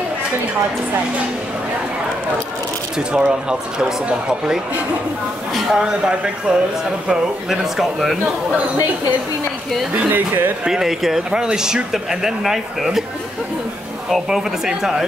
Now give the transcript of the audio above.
It's really hard to say. Tutorial on how to kill someone properly. Apparently buy big clothes, have a boat, live in Scotland. No, naked, be naked. Be naked. Be naked. Apparently shoot them and then knife them. Or both at the same time.